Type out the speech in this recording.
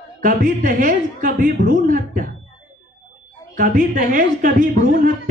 कभी दहेज कभी भ्रूण हत्या, कभी दहेज कभी भ्रूण हत्या।